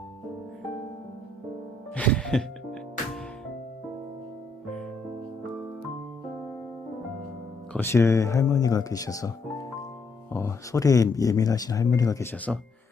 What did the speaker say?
거실에 할머니가 계셔서 소리에 예민하신 할머니가 계셔서.